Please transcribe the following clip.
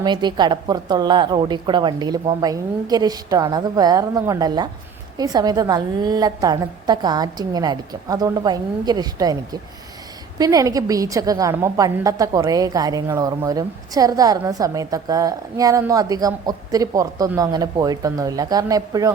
സമയത്ത് ഈ കടപ്പുറത്തുള്ള റോഡിൽ കൂടെ വണ്ടിയിൽ പോകാൻ ഭയങ്കര ഇഷ്ടമാണ്. അത് വേറൊന്നും കൊണ്ടല്ല, ഈ സമയത്ത് നല്ല തണുത്ത കാറ്റിങ്ങനെ അടിക്കും. അതുകൊണ്ട് ഭയങ്കര ഇഷ്ടമാണ് എനിക്ക്. പിന്നെ എനിക്ക് ബീച്ചൊക്കെ കാണുമ്പോൾ പണ്ടത്തെ കുറേ കാര്യങ്ങൾ ഓർമ്മ വരും. ചെറുതായിരുന്ന സമയത്തൊക്കെ ഞാനൊന്നും അധികം ഒത്തിരി പുറത്തൊന്നും അങ്ങനെ പോയിട്ടൊന്നുമില്ല. കാരണം എപ്പോഴും.